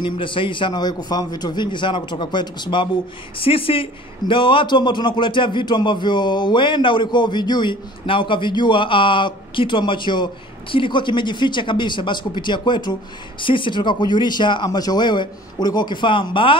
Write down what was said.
Ni muda sahihi sana wewe kufahamu vitu vingi sana kutoka kwetu, kwa sababu sisi ndio watu ambao tunakuletea vitu ambavyo huenda ulikuwa uvijui na ukavijua, kitu ambacho kilikuwa kimejificha kabisa, basi kupitia kwetu sisi tukakujulisha ambacho wewe ulikuwa ukifahamu.